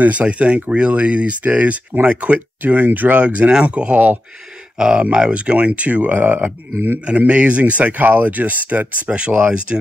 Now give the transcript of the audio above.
I think, really these days. When I quit doing drugs and alcohol, I was going to an amazing psychologist that specialized